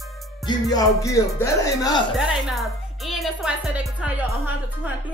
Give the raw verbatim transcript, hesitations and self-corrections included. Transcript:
Giving y'all gift. That ain't us. That ain't us. And if somebody said they could turn your a hundred, two hundred, three hundred.